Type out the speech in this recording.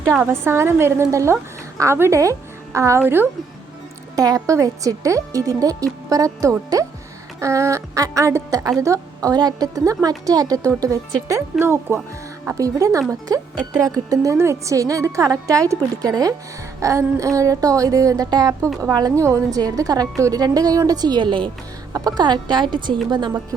അവസാനം വരുന്നുണ്ടല്ലോ, അവിടെ ആ ഒരു ടാപ്പ് വെച്ചിട്ട് ഇതിന്റെ ഇപ്പുറത്തോട്ട് അടുത്ത, അതായത് ഒരറ്റത്തുനിന്ന് മറ്റേ അറ്റത്തോട്ട് വെച്ചിട്ട് നോക്കുക. അപ്പോൾ ഇവിടെ നമുക്ക് എത്ര കിട്ടുന്നതെന്ന് വെച്ച് കഴിഞ്ഞാൽ ഇത് കറക്റ്റായിട്ട് പിടിക്കണേ. ഇത് എന്താ ടാപ്പ് വളഞ്ഞു പോകുകയൊന്നും ചെയ്യരുത്. കറക്റ്റ് ഒരു രണ്ട് കൈ കൊണ്ട് ചെയ്യുമല്ലേ, അപ്പോൾ കറക്റ്റായിട്ട് ചെയ്യുമ്പോൾ നമുക്ക്.